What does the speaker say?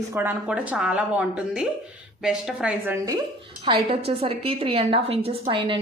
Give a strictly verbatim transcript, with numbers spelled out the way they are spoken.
తీసుకోవడానికి కూడా చాలా బాగుంటుంది. బెస్ట్ ప్రైస్ అండి. హైట్ వచ్చేసరికి three and half inches పైన.